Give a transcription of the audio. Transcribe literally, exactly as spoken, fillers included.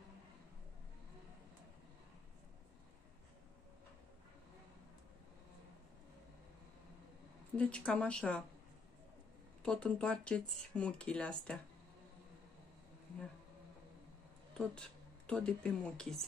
Deci cam așa, tot întoarceți muchile astea. Ia. Tot, tot de pe muchii.